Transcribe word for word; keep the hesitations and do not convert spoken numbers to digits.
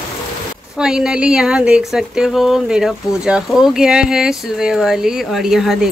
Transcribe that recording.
Finally यहाँ देख सकते हो मेरा पूजा हो गया है सुबह वाली। और यहाँ देख।